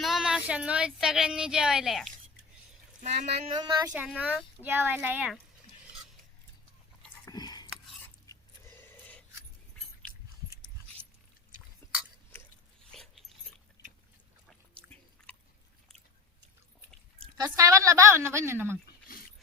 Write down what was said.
No मावशांनो, सगळ्यांनी जेवायला या. मामांनो, मावशांनो, जेवायला या. कसं काय बनला भावांना बहिणींना मग?